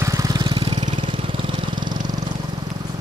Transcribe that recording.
(no speech)